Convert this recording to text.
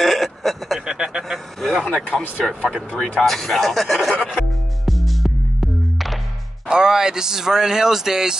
You're the one that comes to it fucking 3 times now. All right, this is Vernon Hills Days.